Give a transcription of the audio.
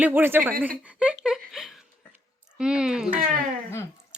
পড়েছে ওখানে। হুম।